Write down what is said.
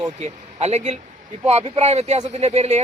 നോക്കിയേ. അല്ലെങ്കിൽ ഇപ്പോൾ അഭിപ്രായ വ്യത്യാസത്തിന്റെ പേരിൽ.